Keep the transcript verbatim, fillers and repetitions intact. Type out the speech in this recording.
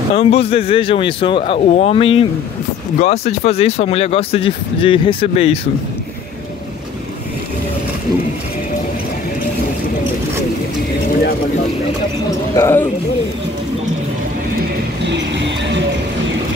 Ambos desejam isso. O homem gosta de fazer isso, a mulher gosta de, de receber isso.